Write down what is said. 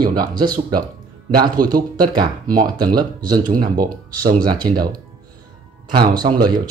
Nhiều đoạn rất xúc động, đã thôi thúc tất cả mọi tầng lớp dân chúng Nam Bộ xông ra chiến đấu. Thảo xong lời hiệu.